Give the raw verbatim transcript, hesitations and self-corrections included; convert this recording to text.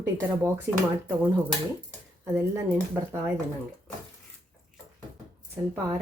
ಈ ಥರ ಬಾಕ್ಸಿಗೆ ಮಾಡಿ ತೊಗೊಂಡು ಹೋಗೋದು, ಅದೆಲ್ಲ ನೆನಪು ಬರ್ತಾ ಇದೆ ನನಗೆ. ಸ್ವಲ್ಪ.